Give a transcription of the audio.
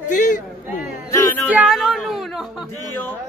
Cristiano Nuno. Dio.